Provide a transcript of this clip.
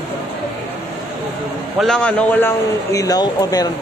Walang ano, walang ilaw o meron.